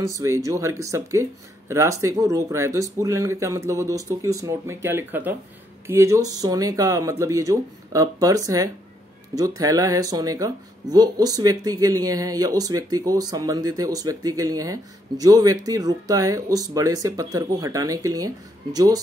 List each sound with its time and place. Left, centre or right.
0.2 s speech: centre